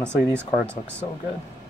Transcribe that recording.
Honestly, these cards look so good.